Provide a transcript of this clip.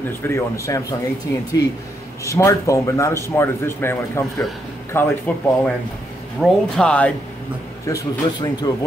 This video on the Samsung AT&T smartphone, but not as smart as this man when it comes to college football. And Roll Tide. Just was listening to a voice.